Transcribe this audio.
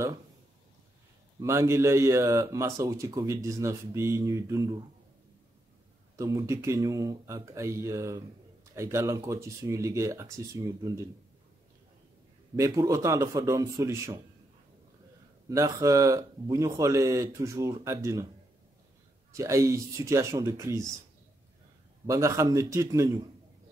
Maa ngi lay masawu ci Covid 19 bi ñuy dund te mu dikke ñu ak ay gàllankoor ci suñu liggéey ak ci suñu dundin. Mais pour autant dafa doon solution, ndax bu ñu xoolee toujours àddina ci ay situation de crise ba nga xam ne tiit nañu.